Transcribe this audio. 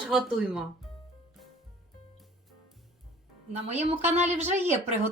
Готуймо! На моєму каналі вже є приготування.